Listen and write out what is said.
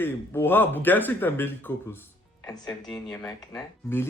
Oha, bu gerçekten Melik Kopuz. En sevdiğin yemek ne? Melik.